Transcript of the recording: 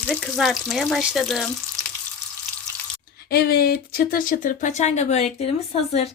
Ve kızartmaya başladım. Evet, çıtır çıtır paçanga böreklerimiz hazır.